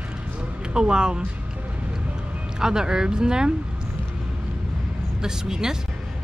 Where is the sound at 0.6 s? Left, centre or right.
Centre.